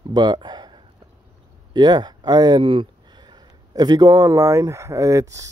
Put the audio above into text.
But yeah, and if you go online, it's